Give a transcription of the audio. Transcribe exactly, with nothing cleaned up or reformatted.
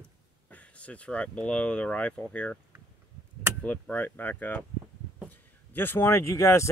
Sits right below the rifle here. Flip right back up. Just wanted you guys to